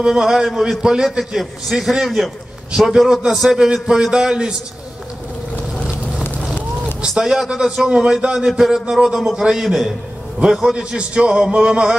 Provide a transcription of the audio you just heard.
Вимагаємо від політиків всіх рівнів, що беруть на себе відповідальність стояти на цьому майдані перед народом України. Виходячи з цього, ми вимагаємо.